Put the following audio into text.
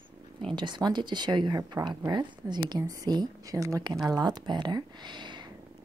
I just wanted to show you her progress. As you can see, she's looking a lot better.